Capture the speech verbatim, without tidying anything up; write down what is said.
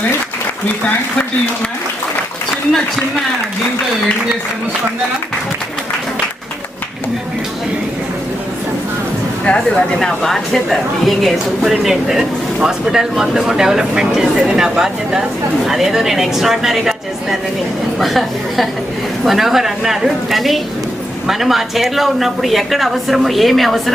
We thankful to you, ma'am. చిన్న చిన్న దీంతో ఏం చేస్తాము స్పందన. కాదు, అది నా బాధ్యత. Being a superintendent, hospital మొత్తము డెవలప్మెంట్ చేసేది నా బాధ్యత. అదేదో నేను ఎక్స్ట్రాడినరీగా చేస్తానని మనోహర్ అన్నారు. కానీ మనం ఆ చైర్లో ఉన్నప్పుడు ఎక్కడ అవసరమో, ఏమి అవసరం.